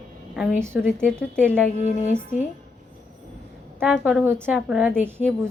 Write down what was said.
আমি ছুরিতে একটু তেল লাগিয়ে নিয়েছি। তারপর হচ্ছে আপনারা দেখিয়ে।